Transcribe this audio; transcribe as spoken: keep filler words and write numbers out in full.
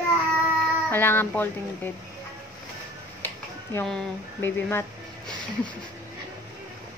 Wala nga folding bed. Yung baby mat.